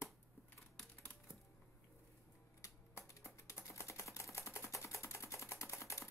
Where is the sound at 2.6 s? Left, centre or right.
Left.